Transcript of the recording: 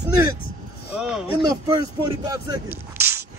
Snitch. Oh, in the first 45 seconds.